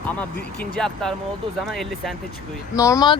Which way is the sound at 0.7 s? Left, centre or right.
Centre.